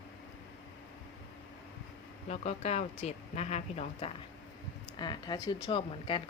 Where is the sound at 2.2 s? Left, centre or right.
Left.